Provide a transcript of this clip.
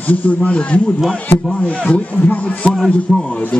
Just a reminder, if you would like to buy a Clayton Comets fundraiser card,